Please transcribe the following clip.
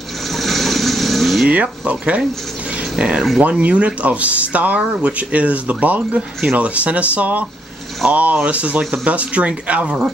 Yep, okay. And 1 unit of Star, which is the bug, you know, the Senisaur. Oh, this is like the best drink ever.